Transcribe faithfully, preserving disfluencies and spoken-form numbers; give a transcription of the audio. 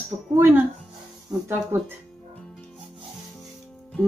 Спокойно вот так вот.